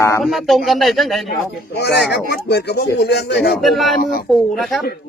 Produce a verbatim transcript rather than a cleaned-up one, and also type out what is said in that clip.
มันมาตรงกันได้จังไดเนี่ย บ่ได้ครับคนเปิดกับบ่ฮู้เรื่องเลยครับ เป็นลายมือปู่นะครับ